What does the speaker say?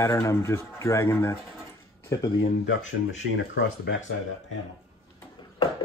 Pattern, I'm just dragging the tip of the induction machine across the backside of that panel.